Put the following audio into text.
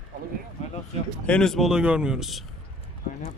Henüz balığı görmüyoruz.